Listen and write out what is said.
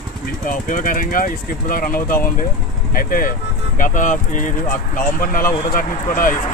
ఉపయోగకరంగా ఇసుక ఇప్పుడు దాకా రన్ అవుతూ ఉంది. అయితే గత ఈ నవంబర్ నెల 1వ తారీఖు నుంచి కూడా ఇసుక.